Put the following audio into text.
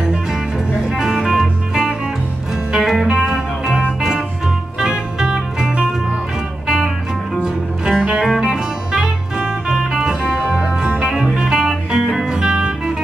(no speech)